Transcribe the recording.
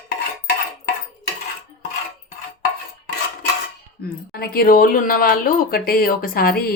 మనకి రోళ్ళు ఉన్న వాళ్ళు ఒకసారి.